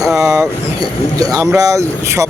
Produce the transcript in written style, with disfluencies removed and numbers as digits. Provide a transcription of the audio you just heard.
আমরা সব।